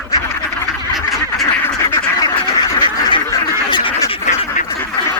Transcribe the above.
ไปเดินตามแล้ว ไปเดินตามบ้านแล้วพี่ไก่